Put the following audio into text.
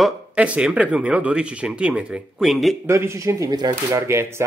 È sempre più o meno 12 cm, quindi 12 cm anche in larghezza.